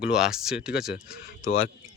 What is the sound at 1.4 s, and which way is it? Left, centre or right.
Speech, left.